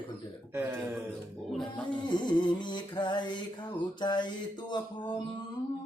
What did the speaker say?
คนเดิม เออ โอ้ ไม่มีใครเข้าใจตัวผม